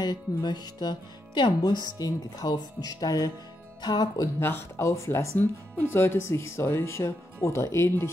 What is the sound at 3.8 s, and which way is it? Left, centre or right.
Speech, left.